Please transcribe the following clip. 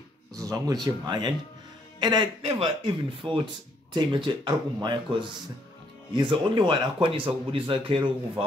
Zvinhu zvangu chimhanya, and I never even felt time yacho ari kumhanya, because he's the only one akwanisa kubudisa Kero kubva.